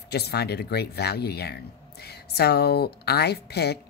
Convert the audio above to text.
Just find it a great value yarn. So I've picked